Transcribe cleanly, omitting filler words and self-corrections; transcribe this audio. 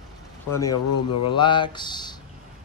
Plenty of room to relax.